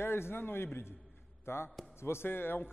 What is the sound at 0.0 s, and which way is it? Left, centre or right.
A man's voice, left.